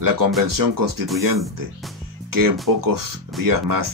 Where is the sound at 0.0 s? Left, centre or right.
Right.